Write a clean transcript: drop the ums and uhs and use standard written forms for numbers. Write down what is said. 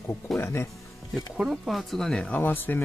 ここやね。で、このパーツがね、合わせ目。